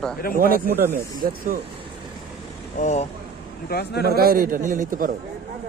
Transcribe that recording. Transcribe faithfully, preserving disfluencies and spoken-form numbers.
অনেক মোটা মেয়ে, তুমি দেখছো? ও। তোমার গায়ের এটা নিলে নিতে পারো।